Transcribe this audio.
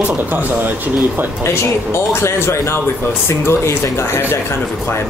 Most of the cards are actually quite Actually, all clans right now with a single Ace Vanguard have that kind of requirement.